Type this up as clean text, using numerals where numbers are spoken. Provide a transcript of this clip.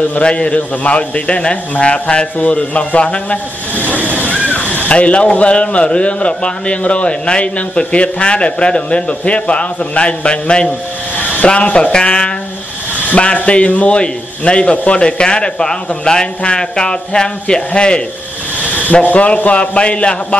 រឿងរៃរឿងសមោចបន្តិចដែរណា មហាថែសួររឿងនោះសោះហ្នឹងណា។ ឥឡូវវិលមករឿងរបស់នាងរោហិនីនិងពគាថាដែលព្រះដ៏មានពភាព្រះអង្គសម្ដែងបាញ់មិញ ត្រង់ប្រការបាទទី1នៃព្រះពុទ្ធដីកា ដែលព្រះអង្គសម្ដែងថា កោធាំងជាហេ បុគ្គលគប្បីលះប